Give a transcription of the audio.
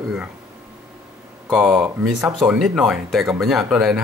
ก็มีสับสนนิดหน่อย แต่ก็บ่ยากเต้าใดนะ